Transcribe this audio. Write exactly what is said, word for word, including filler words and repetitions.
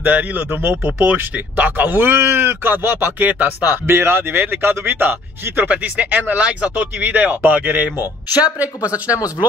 Darilo domov po pošti. Taka velika dva paketa sta. Bi radi vedeli, kaj dobita? Hitro pritisni en like za toti video. Pa gremo. Še prej, ko pa začnemo z vlogom,